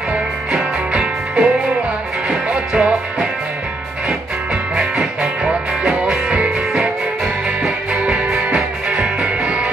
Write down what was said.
Pulang ojo nek dikongkon yo sing.